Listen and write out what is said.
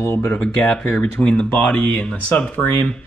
A little bit of a gap here between the body and the subframe.